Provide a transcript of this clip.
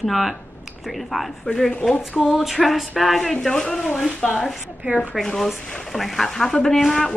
Not 3 to 5. We're doing old school trash bag. I don't own a lunchbox. A pair of Pringles, and I have half a banana.